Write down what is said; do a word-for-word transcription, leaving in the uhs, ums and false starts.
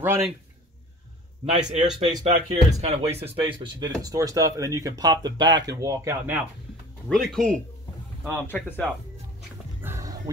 Running. Nice airspace back here. It's kind of wasted space, but she did it to store stuff. And then you can pop the back and walk out. Now, really cool. Um, check this out. When